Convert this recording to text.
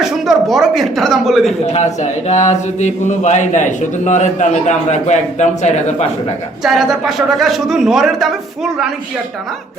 সুন্দর বড় পিয়ারটার দাম বলে দিবেন। আচ্ছা, এটা যদি কোনো ভাই নাই, শুধু নরের দামে দাম রাখবো একদম 4500 টাকা। 4500 টাকা শুধু নরের দামে ফুল রানিং পিয়ারটা না?